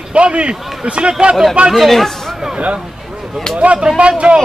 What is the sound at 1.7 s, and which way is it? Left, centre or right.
Speech, centre.